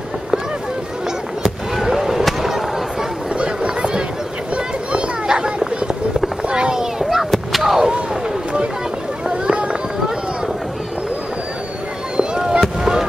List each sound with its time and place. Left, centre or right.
1.8 s fireworks: centre
3.3 s a sound: right
4.9 s children playing: right
6.5 s children playing: right
7.6 s artillery fire: centre
9.5 s a sound: right
12.2 s fireworks: right